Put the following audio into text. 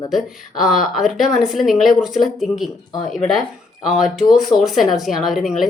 അവരുടെ മനസ്സിൽ നിങ്ങളെക്കുറിച്ചുള്ള തിങ്കിങ് ഇവിടെ two of swords എനർജിയാണ്. അവർ നിങ്ങളെ.